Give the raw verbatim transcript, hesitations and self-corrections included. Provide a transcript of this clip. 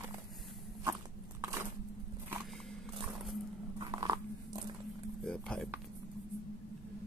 The pipe.